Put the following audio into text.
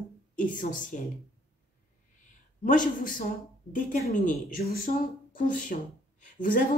Essentiel. Moi, je vous sens déterminé, je vous sens confiant. Vous avancez.